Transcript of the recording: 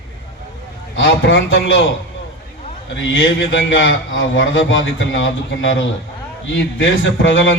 ఆ ప్రాంతంలో మరి ఏ విధంగా ఆ వరద బాధితులను ఆదుకున్నారో ఈ దేశ ప్రజలందరూ.